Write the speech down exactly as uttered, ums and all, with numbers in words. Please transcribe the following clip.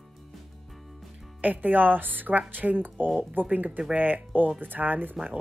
If they are scratching or rubbing of the rear all the time, this might